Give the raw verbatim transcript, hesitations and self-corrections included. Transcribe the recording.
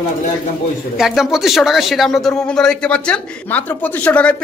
একদম পঁচিশশো। একদম পঁচিশশো টাকা, সেটা আমরা ধরবো বন্ধুরা, দেখতে পাচ্ছেন মাত্র পঁচিশশো টাকায়।